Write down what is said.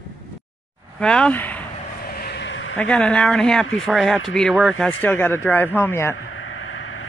Well, I got an hour and a half before I have to be to work. I still got to drive home yet.